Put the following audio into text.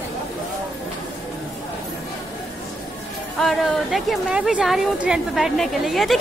और देखिए मैं भी जा रही हूँ ट्रेन पे बैठने के लिए। ये देखिए।